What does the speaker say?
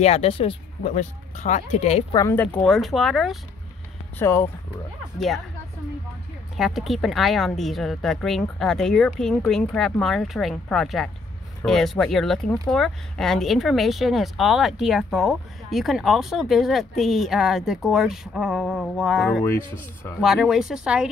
Yeah, this was what was caught today from the gorge waters. So, Correct. Yeah. Have to keep an eye on these. The European Green Crab Monitoring Project is what you're looking for, and the information is all at DFO. You can also visit the Gorge Waterway Society. Waterway Society.